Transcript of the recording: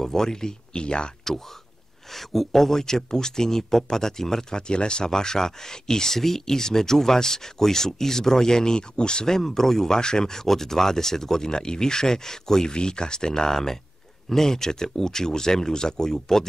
Govorili i ja čuh. U ovoj će pustinji popadati mrtva tjelesa vaša i svi između vas koji su izbrojeni u svem broju vašem od 20 godina i više, koji vikaste name. Nećete ući u zemlju za koju.